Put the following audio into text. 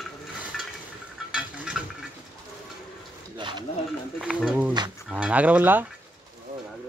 ನಾಗರವಲ್ಲ.